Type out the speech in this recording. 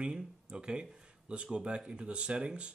Okay, let's go back into the settings.